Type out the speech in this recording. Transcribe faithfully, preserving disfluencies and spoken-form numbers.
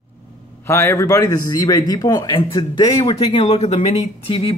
Hi everybody, this is eBay Depot, and today we're taking a look at the mini T V.